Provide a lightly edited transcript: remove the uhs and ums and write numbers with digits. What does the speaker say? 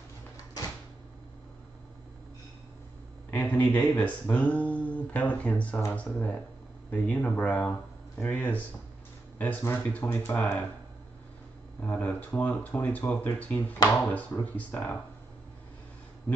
Anthony Davis. Boom. Pelican sauce. Look at that. The unibrow. There he is. S. Murphy 25. Out of 2012-13 flawless rookie style.